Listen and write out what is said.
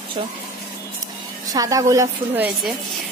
সাদা গোলাপ ফুল হয়েছে।